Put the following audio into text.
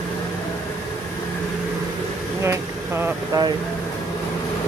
Anyway, bye.